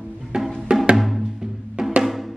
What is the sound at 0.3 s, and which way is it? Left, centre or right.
Music, right.